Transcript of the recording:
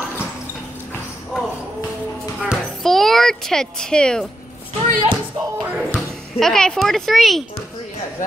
4-2. 3, I scored. Okay, 4-3. 4-3, yeah.